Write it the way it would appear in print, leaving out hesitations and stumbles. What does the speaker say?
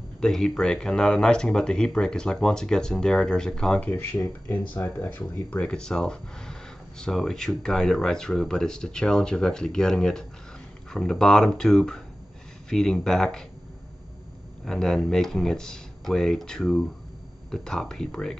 The Heatbreak. And now the nice thing about the Heatbreak is, like, once it gets in there, there's a concave shape inside the actual Heatbreak itself, so it should guide it right through. But it's the challenge of actually getting it from the bottom tube, feeding back, and then making its way to the top Heatbreak.